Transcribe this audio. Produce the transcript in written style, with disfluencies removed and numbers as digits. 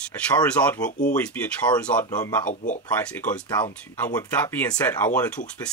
A Charizard will always be a Charizard no matter what price it goes down to. And with that being said, I want to talk specifically